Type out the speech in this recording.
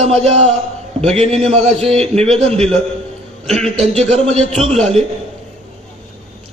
माझ्या भगिनीने मगाशी निवेदन दिलं, त्यांची खरं म्हणजे चूक झाली.